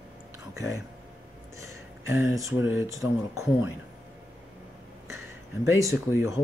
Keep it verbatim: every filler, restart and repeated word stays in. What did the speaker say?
Okay, and it's what it's done with a coin. And basically, you hold.